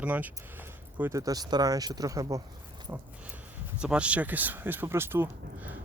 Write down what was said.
Płyty też starałem się trochę, bo o, zobaczcie, jak jest po prostu.